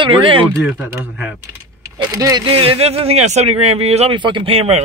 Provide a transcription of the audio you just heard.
What are you going to do if that doesn't happen? Dude, if this thing got 70 grand views, I'll be fucking paying rent.